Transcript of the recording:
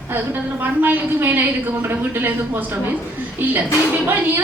அது கிட்டத்தட்ட 1 மைலுக்கு மேலே இருக்கு உங்களோட வீட்டுல இருந்து போஸ்ட் ஆஃபீஸ். இல்லை, திருப்பி போய்.